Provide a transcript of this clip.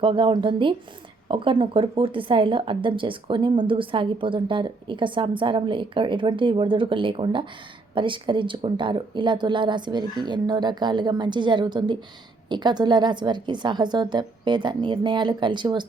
ఎక్కువగా ఉంటుంది. ఒకరినొకరు పూర్తి స్థాయిలో అర్థం చేసుకొని ముందుకు సాగిపోతుంటారు. ఇక సంసారంలో ఎటువంటి ఒడిదుడుకులు లేకుండా పరిష్కరించుకుంటారు. ఇలా తులారాశి వారికి ఎన్నో రకాలుగా మంచి జరుగుతుంది. ఇక తులారాశి వారికి సాహసోపేత నిర్ణయాలు కలిసి వస్తాయి.